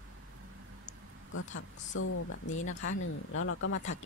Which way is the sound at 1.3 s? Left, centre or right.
Left.